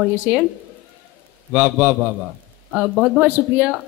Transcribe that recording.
और ये शेर। वाह वाह वाह वाह। बहुत बहुत शुक्रिया।